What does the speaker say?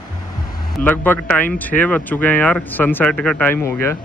लगभग टाइम 6 बज चुके हैं यार, सनसेट का टाइम हो गया।